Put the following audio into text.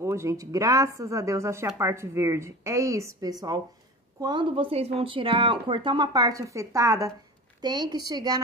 Ô, gente, graças a Deus achei a parte verde. É isso, pessoal. Quando vocês vão tirar, cortar uma parte afetada, tem que chegar.